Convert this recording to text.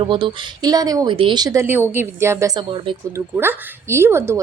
ಇಲ್ಲ ನೀವು ವಿದೇಶದಲ್ಲಿ ಹೋಗಿ ವಿದ್ಯಾಭ್ಯಾಸ ಮಾಡಬೇಕು ಅಂದರೂ ಕೂಡ ಈ ಒಂದು.